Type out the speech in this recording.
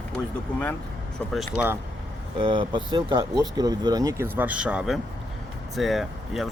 Ось документ, що прийшла посилка Оскеру від Вероніки з Варшави. Це я.